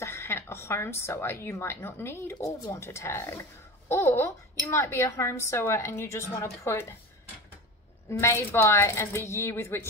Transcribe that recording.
A home sewer, you might not need or want a tag. Or you might be a home sewer and you just want to put made by and the year with which